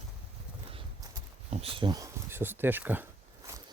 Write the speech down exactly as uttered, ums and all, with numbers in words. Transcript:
Все, все стежка.